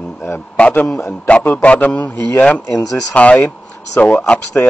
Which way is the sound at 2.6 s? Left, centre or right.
Left.